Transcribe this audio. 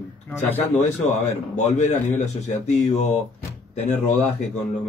Sacando eso, a ver, volver a nivel asociativo, tener rodaje con los